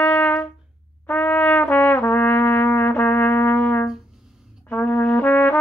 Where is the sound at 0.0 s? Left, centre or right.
Left.